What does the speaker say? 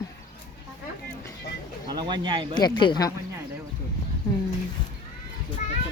เอารางวัลใหญ่เบิ่ง อยากถือเฮา รางวัลใหญ่ได้ว่าสุด